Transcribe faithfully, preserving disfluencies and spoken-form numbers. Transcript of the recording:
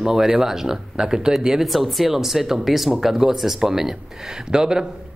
Ovo jer je važno. Dakle, to je djevica u cijelom Svetom pismu kad god se spominje. Dobro.